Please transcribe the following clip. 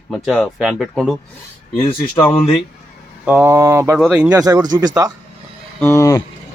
మంచిగా fan పెట్టుకోండు. Music system ఉంది. But పోతే ఇంజన్ సైడ్ కూడా చూపిస్తా.